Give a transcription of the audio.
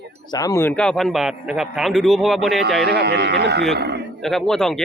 39,000 บาทนะครับ ถามดูๆ เพราะว่าบ่แน่ใจนะครับ เห็นมันถืกนะครับ งัวท้อง